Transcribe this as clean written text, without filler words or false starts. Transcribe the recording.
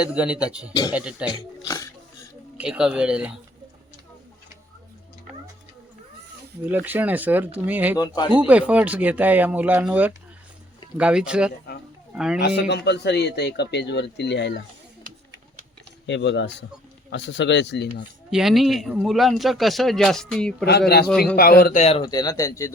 गणिताचे at a time, एका वेळेला. विलक्षण आहे सर, तुम्ही हे दोन पाढे लिहितो. खूप एफर्ट्स घेताय या मुलांवर गावित सर. आणि असं कंपल्सरी येतं एका पेजवरती लिहायला. हे बघा, असं असं सगळेच लिहिणार. यांनी मुलांचा कसं जास्ती प्रगल्भ होतं? ग्रास्पिंग पॉवर तयार होते ना त्यांची.